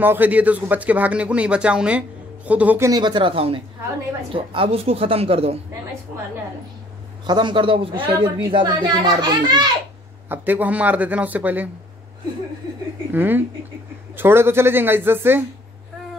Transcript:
मौके दिए थे उसको बच के भागने को, नहीं बचा उन्हें, खुद होके नहीं बच रहा था उन्हें। हाँ, नहीं बचा। तो अब उसको खत्म कर दो, नहीं, मैं इसको मारने वाला। खत्म कर दो अब उसको। शरीयत भी इजाजत देती मार देने की। अब देखो हम मार देते ना उससे पहले। छोड़े तो चले जाएंगे इज्जत से।